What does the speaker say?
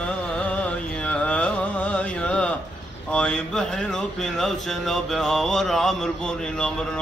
ܐܝ ܒܚܝܠܐ ܦܝܠܐ ܘܫܠܐ ܒܗܘܪ ܥܡܪ ܒܘܪܝ ܠܐܡܪ.